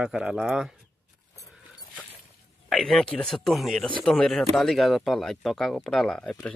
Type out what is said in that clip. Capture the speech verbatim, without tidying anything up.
Chácara lá. Aí vem aqui dessa torneira. Essa torneira já tá ligada pra lá. E toca água pra lá. Aí pra